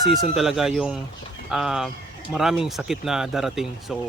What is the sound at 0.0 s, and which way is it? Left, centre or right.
A man's voice, centre.